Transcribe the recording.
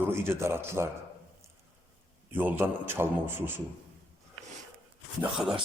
İyice daralttılar. Yoldan çalma hususu. Ne kadar